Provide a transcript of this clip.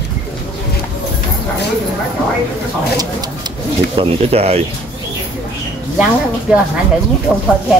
Nhiệt tình chứ trời. Rắn chưa hả để muốn không thôi.